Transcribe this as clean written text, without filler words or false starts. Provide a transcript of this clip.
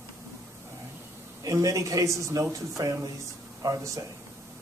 Right? In many cases, no two families are the same.